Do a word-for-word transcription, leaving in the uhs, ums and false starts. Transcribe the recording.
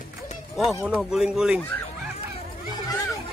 Oh, ono guling-guling.